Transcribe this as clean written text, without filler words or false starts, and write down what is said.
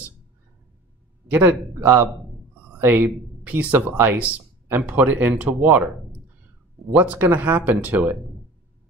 Get a piece of ice and put it into water. What's going to happen to it?